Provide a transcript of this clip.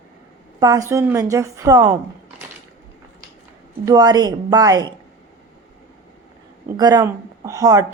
पासून म्हणजे फ्रॉम. द्वारे, बाय. गरम, हॉट.